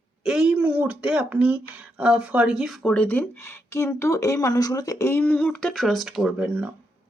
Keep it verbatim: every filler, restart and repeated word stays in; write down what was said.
এই মুহূর্তে আপনি ফরগিভ করে দিন, কিন্তু এই মানুষগুলোকে এই মুহূর্তে ট্রাস্ট করবেন না।